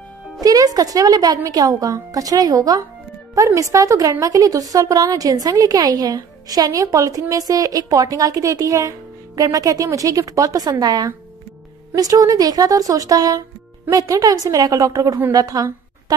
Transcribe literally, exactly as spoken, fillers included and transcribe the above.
तेरे इस कचरे वाले बैग में क्या होगा? कचरा ही होगा। पर मिस पाए तो ग्रैंडमा के लिए दो सौ साल पुराना जिनसेंग लेके आई है। शैनी एक पॉलिथीन में से एक पॉट निकाल के देती है। ग्रैंडमा कहती है मुझे गिफ्ट बहुत पसंद आया। मिस्टर उन्हें देख रहा था और सोचता है, मैं इतने टाइम से मिरेकल डॉक्टर को ढूंढ रहा था।